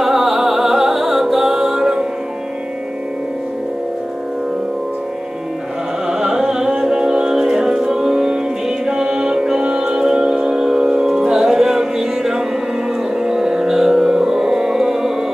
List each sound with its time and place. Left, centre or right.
0.0 s music: centre
6.0 s music: centre